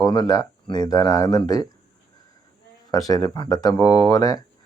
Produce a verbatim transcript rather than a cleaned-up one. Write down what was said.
കുഴപ്പമൊന്നുമില്ല, നീന്താനാകുന്നുണ്ട്. പക്ഷേ ഇത് പണ്ടത്തെ പോലെ.